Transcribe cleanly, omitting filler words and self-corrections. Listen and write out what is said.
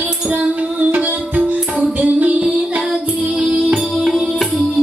रंगत उड़ने लगी।